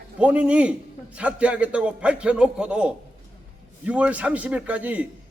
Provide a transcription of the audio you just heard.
본인이 사퇴하겠다고 밝혀놓고도 6월 30일까지.